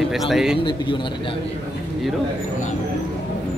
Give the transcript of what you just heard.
Pesta i. Video na ada. Iya do.